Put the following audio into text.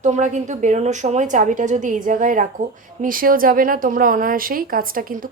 তোমরা কিন্তু বেরোনোর সময় চাবিটা যদি এই জায়গায় রাখো, মিশেও যাবে না, তোমরা অনায়াসেই কাজটা কিন্তু।